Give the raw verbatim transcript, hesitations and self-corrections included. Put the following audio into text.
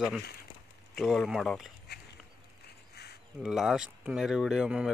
Twelve model. Last मेरे video में।